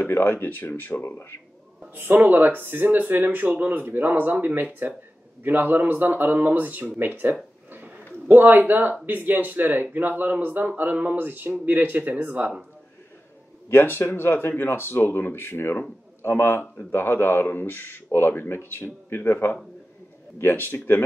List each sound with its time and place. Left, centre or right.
0.0 s speech: left
2.0 s speech: right
13.7 s speech: left